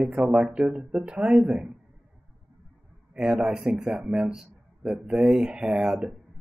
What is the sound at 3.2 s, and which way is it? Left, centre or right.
Speech, centre.